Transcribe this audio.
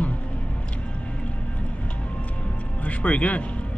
That's pretty good.